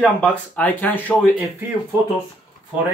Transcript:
Box, I can show you a few photos. For